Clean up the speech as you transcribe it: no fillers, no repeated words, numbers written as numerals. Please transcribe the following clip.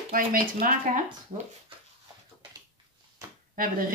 waar je mee te maken hebt. We hebben de